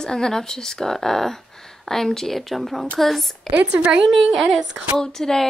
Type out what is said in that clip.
And then I've just got a I.AM.GIA jumper on because it's raining and it's cold today.